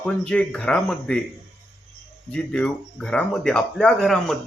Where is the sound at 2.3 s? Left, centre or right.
Centre.